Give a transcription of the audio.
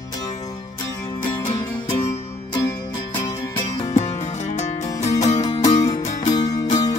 (no speech)